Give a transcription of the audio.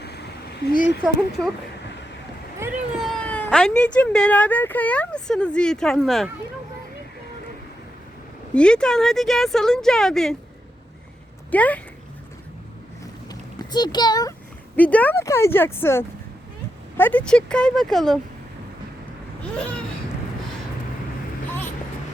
Yiğithan çok. Merhaba. Anneciğim, beraber kayar mısınız Yiğithan'la? Yiğithan, hadi gel salıncağa bin. Gel. Çıkın. Bir daha mı kayacaksın? Hadi çık kay bakalım.